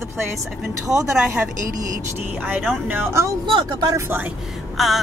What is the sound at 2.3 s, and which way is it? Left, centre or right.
Speech, centre.